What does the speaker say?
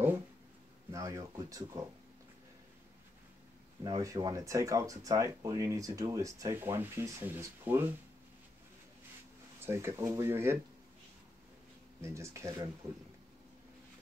Now you're good to go. Now if you want to take out the tie, all you need to do is take one piece and just pull, take it over your head, then just carry on pulling.